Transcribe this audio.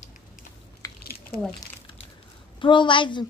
Provision.